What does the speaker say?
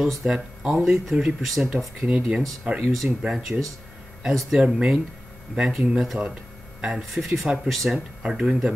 Shows that only 30% of Canadians are using branches as their main banking method and 55% are doing the